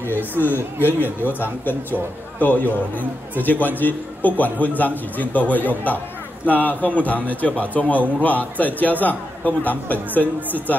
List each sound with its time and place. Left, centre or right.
0.4 s a man's voice: left